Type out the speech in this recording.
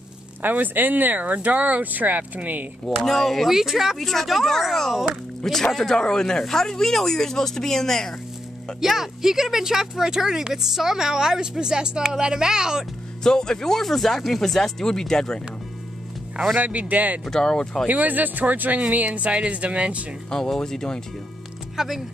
I was in there. Rodaro trapped me. Why? No, we trapped Rodaro. We trapped Rodaro in there. How did we know you were supposed to be in there? Yeah, he could have been trapped for eternity, but somehow I was possessed and I let him out. So if it weren't for Zach being possessed, you would be dead right now. How would I be dead? Rodaro would probably. He was just torturing me inside his dimension. Oh, what was he doing to you? Having